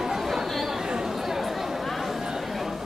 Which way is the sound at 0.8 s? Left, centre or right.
Right.